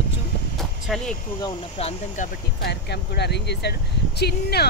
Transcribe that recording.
చలి ఎక్కువగా ఉన్న ప్రాంతం కాబట్టి ఫైర్ క్యాంప్ కూడా అరేంజ్ చేశాడు. చిన్న.